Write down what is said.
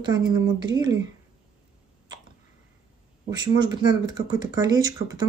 Они намудрили. В общем, может быть, надо будет какое-то колечко, потому